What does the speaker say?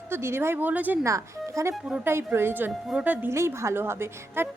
তো দিদিভাই বললো যে না, এখানে পুরোটাই প্রয়োজন, পুরোটা দিলেই ভালো হবে। তার।